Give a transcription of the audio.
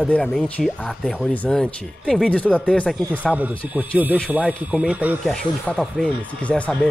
Verdadeiramente aterrorizante. Tem vídeos toda terça, quinta e sábado. Se curtiu, deixa o like e comenta aí o que achou de Fatal Frame. Se quiser saber